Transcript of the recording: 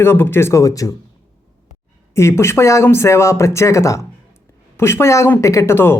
Book చేసుకోవచ్చు. ఈ పుష్పయాగం సేవ ప్రత్యేకత: పుష్పయాగం టికెట్తో